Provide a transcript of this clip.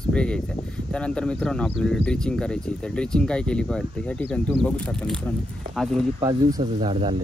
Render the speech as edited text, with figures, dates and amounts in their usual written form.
Spray घ्यायचा आहे. त्यानंतर मित्रांनो आपल्याला ड्रिचिंग करायची. तर ड्रिचिंग काय केली पाहिजे, तर ह्या ठिकाणी तुम्ही बघू शकता मित्रांनो, आज रोजी 5 दिवसाचं झाड झालं.